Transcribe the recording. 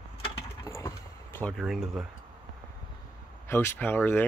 Plug her into the house power there.